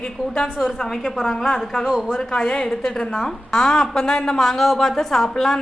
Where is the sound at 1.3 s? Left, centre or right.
Centre.